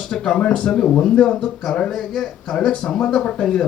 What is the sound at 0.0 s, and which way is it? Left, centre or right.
Speech, centre.